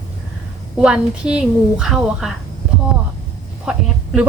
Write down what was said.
วันที่งูเข้าอะค่ะ พ่อแอดหรือ